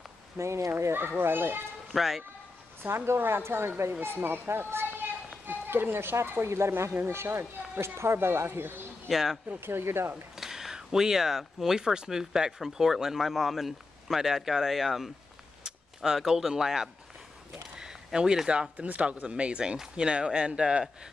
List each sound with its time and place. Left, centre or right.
0.7 s speech: right
1.9 s speech: centre
2.8 s speech: right
3.2 s speech: right
4.0 s speech: right
5.5 s speech: right
9.1 s speech: centre
9.6 s speech: right
10.3 s speech: centre
16.0 s speech: centre
17.7 s a sound: centre
18.5 s speech: right
18.9 s speech: right